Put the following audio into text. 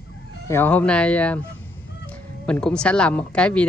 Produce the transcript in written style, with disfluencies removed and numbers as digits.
Thì hôm nay mình cũng sẽ làm một cái video.